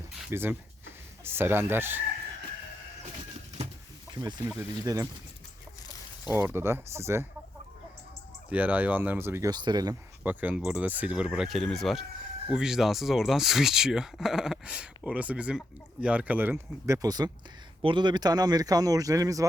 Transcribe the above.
Bizim Serender kümesimize bir gidelim. Orada da size diğer hayvanlarımızı bir gösterelim. Bakın burada da silver brakelimiz var. Bu vicdansız oradan su içiyor. Orası bizim yarkaların deposu. Burada da bir tane Amerikan orijinalimiz var.